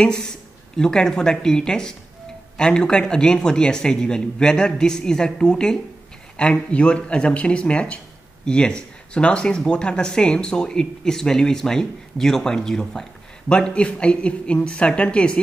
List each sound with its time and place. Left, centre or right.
0.0 s speech: centre